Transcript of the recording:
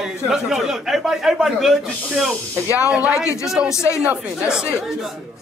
Yo, everybody good. Just chill. If y'all don't like it, just don't say nothing. That's it.